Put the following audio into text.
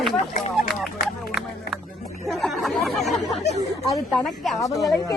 அது தனக்கு அவங்களுக்கு.